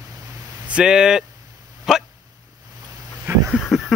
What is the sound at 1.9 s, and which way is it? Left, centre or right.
Dog, centre.